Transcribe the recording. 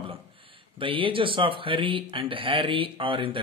The ages of Hari and Harry are in the